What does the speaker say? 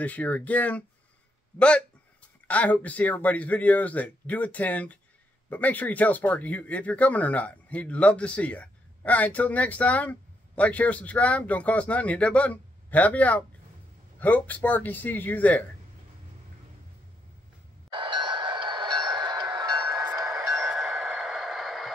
This year again. But I hope to see everybody's videos that do attend. But make sure you tell Sparky if you're coming or not. He'd love to see you. All right, till next time, like, share, subscribe. Don't cost nothing. Hit that button. Happy out. Hope Sparky sees you there.